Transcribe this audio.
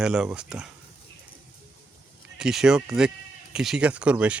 হলো অবস্থা। কৃষক যে কৃষিকাজ করবে।